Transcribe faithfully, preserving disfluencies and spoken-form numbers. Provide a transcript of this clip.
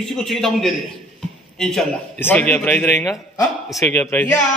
किसी को चाहिए तो हम दे देंगे इंशाल्लाह। इसका क्या प्राइस रहेगा? हाँ? इसका क्या प्राइस? ये।